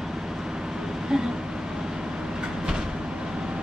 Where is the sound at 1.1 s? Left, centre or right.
Centre.